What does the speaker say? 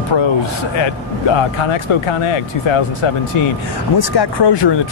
Pros at ConExpo ConAg 2017. I'm with Scott Crozier in the